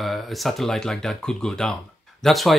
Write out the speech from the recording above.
A satellite like that could go down. That's why